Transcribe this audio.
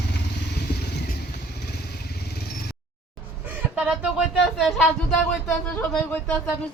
তারা তো কইতাছে, সাজুদা কইতাছে, সবাই কইতাছে আমি।